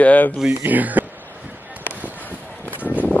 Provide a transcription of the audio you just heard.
Athlete.